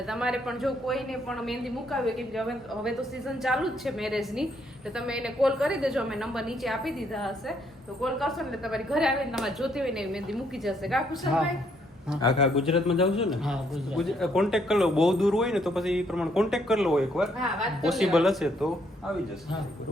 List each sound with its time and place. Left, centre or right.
0.1 s speech: centre
12.2 s speech: left
13.2 s speech: centre